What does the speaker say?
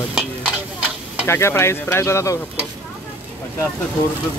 क्या क्या प्राइस बता दो सबको। 50 से 100 रुपये।